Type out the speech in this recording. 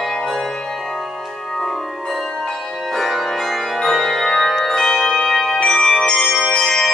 (no speech)